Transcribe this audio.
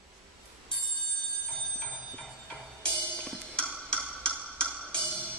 (no speech)